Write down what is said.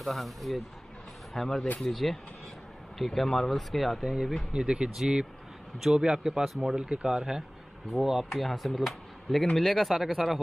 का ये हैमर देख लीजिए, ठीक है, मार्वल्स के आते हैं ये भी। ये देखिए जीप, जो भी आपके पास मॉडल की कार है वो आपके यहाँ से मतलब, लेकिन मिलेगा सारा का सारा।